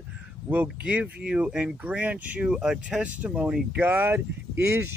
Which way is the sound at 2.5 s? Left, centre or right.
Centre.